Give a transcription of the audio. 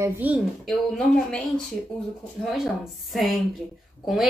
Levinho, eu normalmente uso, normalmente não, sempre, com